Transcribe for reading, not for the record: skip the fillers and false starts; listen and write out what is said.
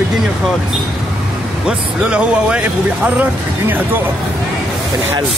الدنيا خالص. بص لولا هو واقف وبيحرك الدنيا هتقف. الحل.